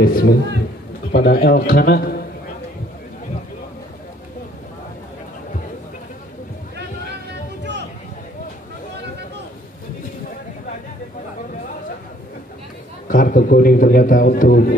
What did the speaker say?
Desme kepada Elkana. Kartu kuning ternyata untuk